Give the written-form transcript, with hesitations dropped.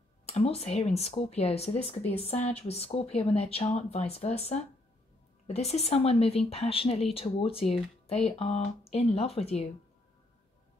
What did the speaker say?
I'm also hearing Scorpio, so this could be a Sag with Scorpio in their chart, vice versa. But this is someone moving passionately towards you. They are in love with you.